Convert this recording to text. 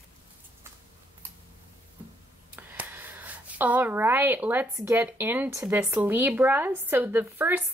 All right, let's get into this, Libra. So the first